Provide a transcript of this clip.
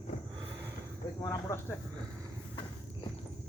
এই তোমার আম্মুর আসছে।